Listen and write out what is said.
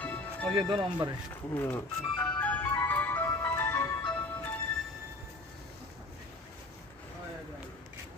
और ये दोनों अंदर है।